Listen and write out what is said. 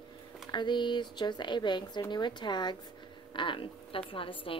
Are these Joseph A. Banks? They're new with tags. That's not a stain.